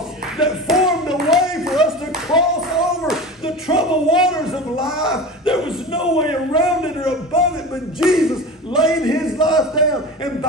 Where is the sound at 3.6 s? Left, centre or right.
Centre.